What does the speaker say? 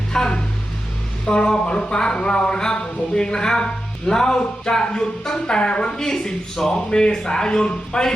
ท่านตลอปลฟ้าของเรานะครับของผมเองนะครับ เราจะหยุดตั้งแต่วันที่ 12 เมษายนไป